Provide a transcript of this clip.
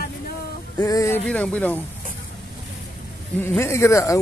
Bilang, bilang. Me gra.